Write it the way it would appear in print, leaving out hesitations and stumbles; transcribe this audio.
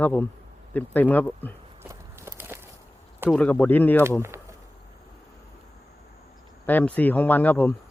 ครับผมเต็มเต็มๆครับ สู้แล้วกับบดินดีครับผม แต้ม4ของวันครับผม